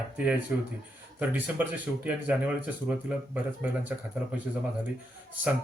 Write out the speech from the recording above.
हप्ते यायचे होते. तर डिसेंबरच्या शेवटी आणि जानेवारीच्या सुरुवातीला बऱ्याच महिलांच्या खात्याला पैसे जमा झाले.